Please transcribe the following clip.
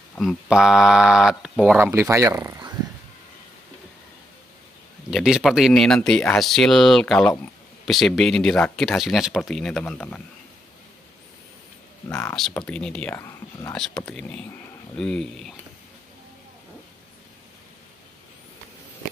4 power amplifier. Jadi seperti ini nanti hasil kalau PCB ini dirakit, hasilnya seperti ini teman-teman. Nah, seperti ini dia. Nah, seperti ini. Wih.